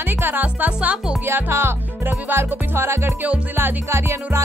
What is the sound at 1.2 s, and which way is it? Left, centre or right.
Music, right.